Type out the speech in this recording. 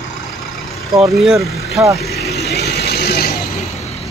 कॉर्नियर भुट्टा।